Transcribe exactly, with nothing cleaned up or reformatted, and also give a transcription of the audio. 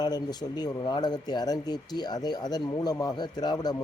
என்று சொல்லி ஒரு நாடகத்தை அரங்கேற்றி அதை அதன் மூலமாக திராவிட.